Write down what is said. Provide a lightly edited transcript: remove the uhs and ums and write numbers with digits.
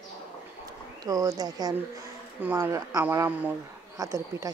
তো দেখেন আমার আম্মুর হাতের পিঠা।